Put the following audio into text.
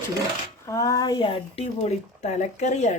ആയ് അടിപൊളി തലക്കറിയാണ്.